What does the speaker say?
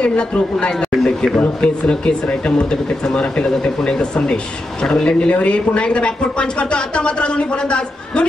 एंडला थ्रो पुन्हा एकदा. नक्कीच नक्कीच, राईट आर्म विकेटचा मारा केला जातोय. पुन्हा एकदा संदेश, डिलिव्हरी, पुन्हा एकदा बॅकफुट पंच करतोय. आता मात्र दोन्ही फलंदाज दोन्ही.